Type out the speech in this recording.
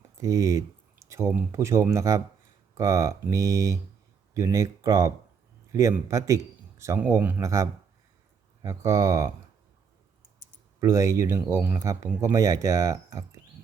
ที่ชมผู้ชมนะครับ ก็มี อยู่ในกรอบเลี่ยมพลาสติก2องค์นะครับ แล้วก็ เปลือยอยู่1องค์นะครับ ผมก็ไม่อยากจะ